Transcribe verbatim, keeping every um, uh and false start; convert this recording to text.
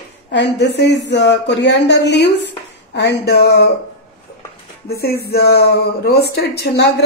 And this is uh, coriander leaves, and uh, this is uh, roasted chana.